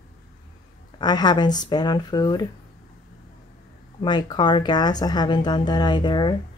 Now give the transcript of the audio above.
I haven't spent on food. My car gas, I haven't done that either.